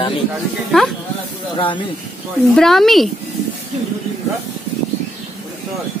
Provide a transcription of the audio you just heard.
हाँ? ब्राह्मी।